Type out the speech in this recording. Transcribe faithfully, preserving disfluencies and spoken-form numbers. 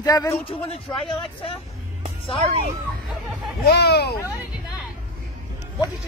Devin. Don't you want to try, Alexa? Sorry. Whoa. I want to do that. What did you